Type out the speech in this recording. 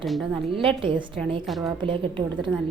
നല്ല ടേസ്റ്റാണ് ഈ കറുവേപ്പിലയൊക്കെ ഇട്ട് കൊടുത്തിട്ട്. നല്ല.